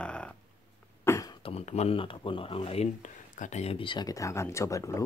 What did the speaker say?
Teman-teman ataupun orang lain katanya bisa, kita akan coba dulu.